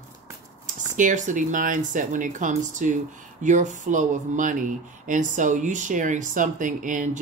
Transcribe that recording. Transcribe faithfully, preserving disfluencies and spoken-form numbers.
scarcity mindset when it comes to your flow of money. And so you sharing something and